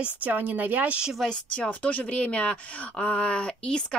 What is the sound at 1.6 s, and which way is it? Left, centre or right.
Speech, left.